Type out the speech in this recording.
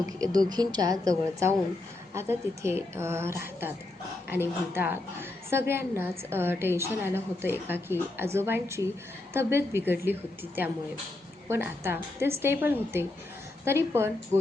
दोघींच्या जवळ जाऊन आता तिथे राहतात आणि म्हणतात, सगळ्यांनाच टेन्शन आलं होतं एकाकी आजोबांची तब्येत बिघडली होती त्यामुळे, पण आता ते स्टेबल होते. तरी पण.